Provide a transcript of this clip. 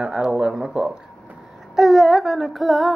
At 11 o'clock. 11 o'clock.